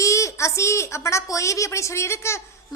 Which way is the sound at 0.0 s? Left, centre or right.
Left.